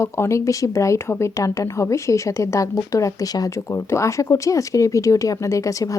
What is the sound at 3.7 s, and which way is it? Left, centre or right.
Speech, left.